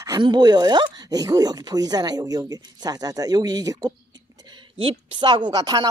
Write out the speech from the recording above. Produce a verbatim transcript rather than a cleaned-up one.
안 보여요? 이거 여기 보이잖아. 여기 여기. 자, 자, 자. 여기 이게 꽃 잎사구가 다 나.